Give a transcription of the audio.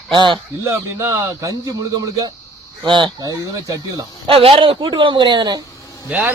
இல்ல அப்படின்னா கஞ்சி முழுக்க முழுக்க இதுவே சட்டியில தான். வேற எதுவும் கூட்டு குழம்பு கிடையாதுண்ணே? வேற.